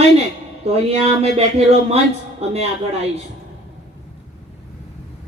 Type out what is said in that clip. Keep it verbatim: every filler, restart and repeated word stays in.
હોય ને તો અહીંયા અમે બેઠેલો મંચ, અમે આગળ આવીશું.